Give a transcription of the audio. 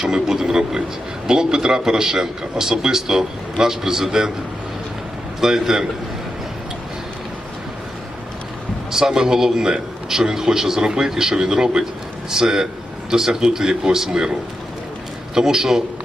Що ми будемо робити. Блок Петра Порошенка, особисто наш президент, знаєте, саме головне, що він хоче зробити і що він робить, це досягнути якогось миру. Тому що